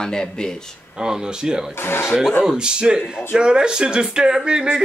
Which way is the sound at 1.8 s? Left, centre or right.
Left.